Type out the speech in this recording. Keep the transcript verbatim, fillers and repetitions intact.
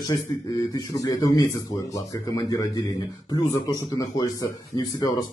шесть тысяч рублей, это в месяц твой оклад, как командира отделения. Плюс за то, что ты находишься не в себя в.